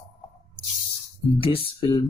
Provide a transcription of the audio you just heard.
This will